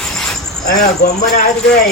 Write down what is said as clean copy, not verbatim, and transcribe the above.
અને ગામમાં ના આવે તો.